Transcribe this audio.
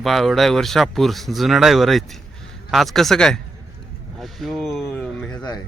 Balu driver Shapur, जुना driver आहे ती. आज कसं काय? आज तो ह्याचा आहे.